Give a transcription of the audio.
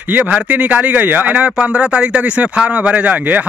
ये भर्ती निकाली गई है। महीना में 15 तारीख तक इसमें फॉर्म भरे जाएंगे।